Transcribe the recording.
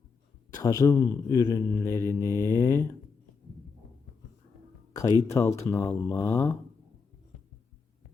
Tarım ürünlerini kayıt altına alma.